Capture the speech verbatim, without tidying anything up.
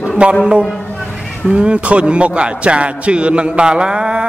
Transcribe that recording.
បននោះធុញមុខអាចារ្យជឿនឹងដល់។